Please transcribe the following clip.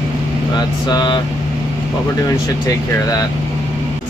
That's what we're doing should take care of that.